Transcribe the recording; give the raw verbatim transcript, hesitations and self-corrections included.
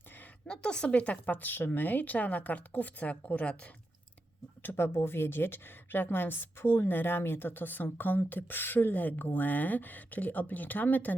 No to sobie tak patrzymy i trzeba na kartkówce akurat, trzeba było wiedzieć, że jak mają wspólne ramię, to to są kąty przyległe, czyli obliczamy ten